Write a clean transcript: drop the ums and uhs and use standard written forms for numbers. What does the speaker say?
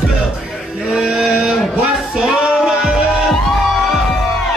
Yeah, what's up?